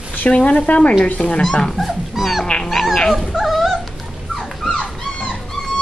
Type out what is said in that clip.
Chewing on a thumb or nursing on a thumb?